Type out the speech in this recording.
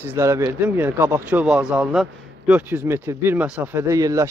Sizlərə verdim. Yəni Qabaqçöl vağzalından 400 metr bir məsafədə yerləşir.